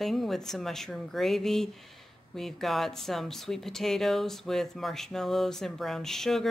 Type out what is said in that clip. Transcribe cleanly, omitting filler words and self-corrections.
With some mushroom gravy. We've got some sweet potatoes with marshmallows and brown sugar.